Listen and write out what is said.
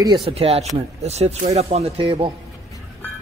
Radius attachment. This sits right up on the table.